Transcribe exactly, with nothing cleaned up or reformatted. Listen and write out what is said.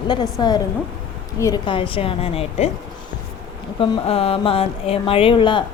നല്ല രസമായിരുന്നു ഈ ഒരു കാഴ്ച കാണാനായിട്ട്. ഇപ്പം മഴയുള്ള.